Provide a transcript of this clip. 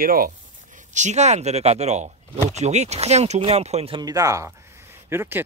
쥐가 안 들어가도록, 요게 가장 중요한 포인트입니다. 이렇게.